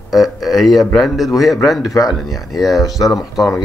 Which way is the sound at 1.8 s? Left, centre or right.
Left.